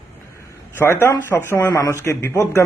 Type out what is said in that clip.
শয়তান সবসময় মানুষকে বিপদগামী।